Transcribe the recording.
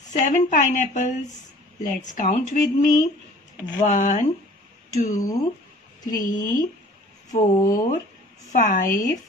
7 pineapples. Let's count with me. 1, 2, 3, 4, 5,